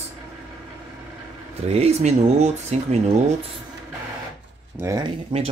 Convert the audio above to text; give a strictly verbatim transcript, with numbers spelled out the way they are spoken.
três minutos, cinco minutos, né? E